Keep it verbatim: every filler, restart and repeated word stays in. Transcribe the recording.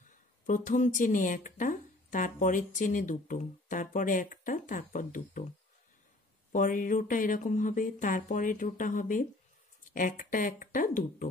প্রথম চেনে একটা, তারপরের চেনে দুটো, তারপরে একটা, তারপর দুটো। পরের রোটা এরকম হবে, তারপরের রোটা হবে একটা একটা দুটো।